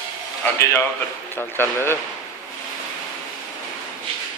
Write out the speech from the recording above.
اگے جا ادھر۔ چل چل۔